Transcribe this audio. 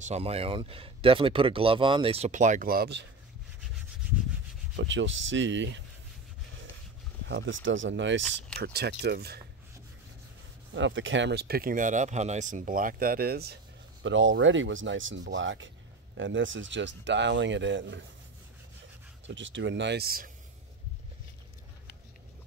On my own. Definitely put a glove on. They supply gloves. But you'll see how this does a nice protective, I don't know if the camera's picking that up, how nice and black that is, but already was nice and black, and this is just dialing it in. So just do a nice